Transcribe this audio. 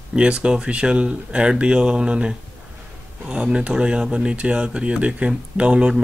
ये इसका official add दिया हुआ उन्होंने। आपने थोड़ा यहाँ पर नीचे आकर ये देखें, डाउनलोड।